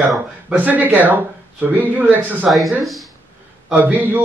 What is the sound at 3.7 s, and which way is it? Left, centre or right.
Speech, right.